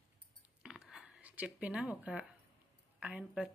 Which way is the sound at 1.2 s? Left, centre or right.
Right.